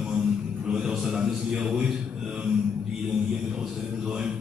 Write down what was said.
Man Leute aus der Landesliga holt, die dann hier mit aushelfen sollen.